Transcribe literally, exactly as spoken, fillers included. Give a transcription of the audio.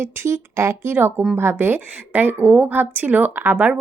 ঠিক একই রকমভাবে, তাই ও ভাবছিল আবার।